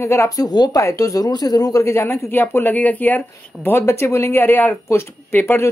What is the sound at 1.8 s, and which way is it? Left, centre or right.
Speech, left.